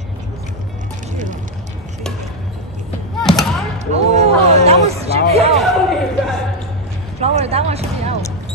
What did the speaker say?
Oh, that one should be out. Flower, that one should be out.